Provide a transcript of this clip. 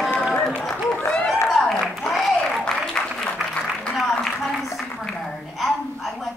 Hey, thank you. You know, I'm kind of a super nerd, and I went